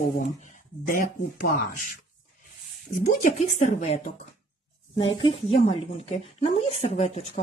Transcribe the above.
Декупаж. З будь-яких серветок, на яких є малюнки. На моїх серветочках.